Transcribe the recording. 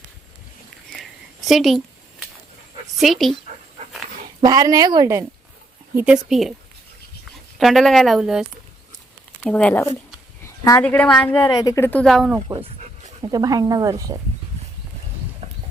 City city बाहेर नाही golden, इथेच फिर. तोंडाला काय लावलंस? हे बघायला लावलं. हा, तिकडे मांजर आहे, तिकडे तू जाऊ नकोस, नाही भांडणं करशील.